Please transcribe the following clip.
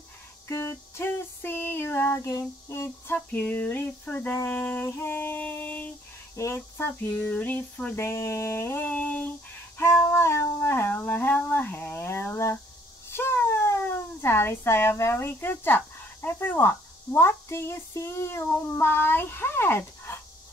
Good to see you again. It's a beautiful day. It's a beautiful day. Hello, hello, hello, hello, hello. 슝! 잘했어요. Very good job. Everyone, what do you see on my head?